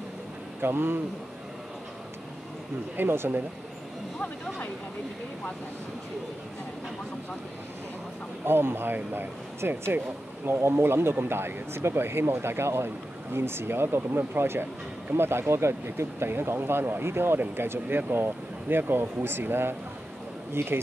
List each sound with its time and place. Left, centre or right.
0.6 s speech: right
3.0 s speech: right
8.5 s speech: right